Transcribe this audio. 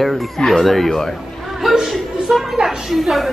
Barely see you. Oh, there you are. Somebody got shoes over.